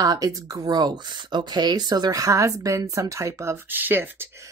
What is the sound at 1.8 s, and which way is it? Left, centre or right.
A woman's voice, right.